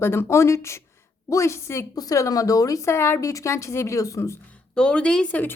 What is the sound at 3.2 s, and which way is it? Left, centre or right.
A woman's voice, left.